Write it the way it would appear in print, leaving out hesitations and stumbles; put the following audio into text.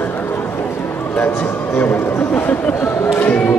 That's it. There we go. Okay, we'll